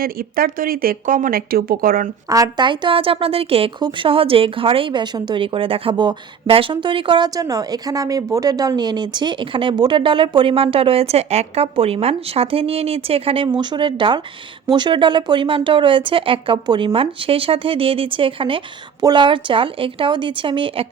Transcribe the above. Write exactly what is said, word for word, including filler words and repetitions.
ইফতার তৈরিতে কমন একটি উপকরণ। আর তাই তো আজ আপনাদেরকে খুব সহজে ঘরেই বেসন তৈরি করে দেখাবো। বেসন তৈরি করার জন্য এখানে আমি বোটের ডাল নিয়ে নিচ্ছি। এখানে বোটের ডালের পরিমাণটা রয়েছে এক কাপ পরিমাণ। সাথে নিয়ে নিচ্ছি এখানে মুসুরের ডাল, মুসুরের ডালের পরিমাণটাও রয়েছে এক কাপ পরিমাণ। সেই সাথে দিয়ে দিচ্ছি এখানে পোলাওয়ের চাল, এটাও দিচ্ছি আমি এক।